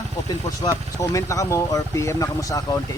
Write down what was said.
Open for swap. Comment na kamo or PM na kamo sa account kay.